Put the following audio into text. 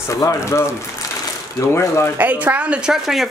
It's a large, bro. You don't wear large. Hey, try on the trucks on your